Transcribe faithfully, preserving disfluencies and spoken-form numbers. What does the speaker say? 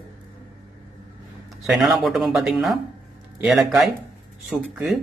So என்னெல்லாம் போட்டிருக்கோம் பார்த்தீங்கன்னா ஏலக்காய், சுக்கு.